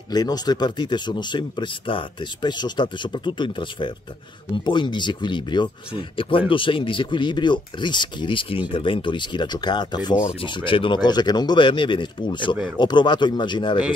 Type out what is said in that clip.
Le nostre partite sono sempre state, spesso state, soprattutto in trasferta, un po' in disequilibrio, sì, e quando sei in disequilibrio rischi l'intervento, rischi la giocata, forzi, succedono cose che non governi e vieni espulso. Ho provato a immaginare.